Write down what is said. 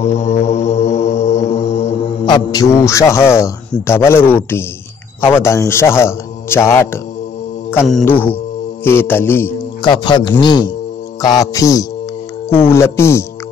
अभ्यूषः double रोटी, अवदंशः चाट, कंदुः केतली, कफघ्नी काफी, कूलपी।